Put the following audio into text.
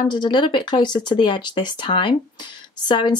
Landed a little bit closer to the edge this time. So